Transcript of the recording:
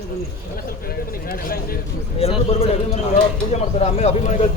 ಎಲ್ಲರೂ ಬರಬೇಡಿ, ಅಭಿಮಾನಿಗಳು ಪೂಜೆ ಮಾಡ್ತಾರೆ. ಆಮೇಲೆ ಅಭಿಮಾನಿಗಳು.